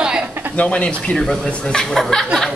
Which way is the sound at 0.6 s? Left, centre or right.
Left.